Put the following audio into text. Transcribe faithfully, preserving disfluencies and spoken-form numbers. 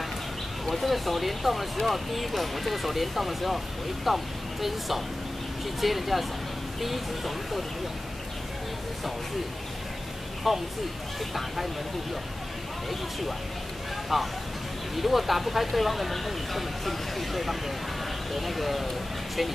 我这个手联动的时候，第一个，我这个手联动的时候，我一动这只手去接人家的手，第一只手是做什么用？第一只手是控制去打开门户用，第一只手啊，好，你如果打不开对方的门户，你根本进不去对方的的那个圈里。